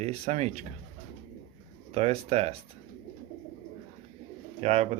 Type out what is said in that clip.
I samiczka. To jest test. Ja ją będę.